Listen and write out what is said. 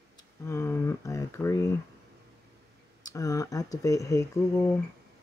I agree. Activate Hey Google.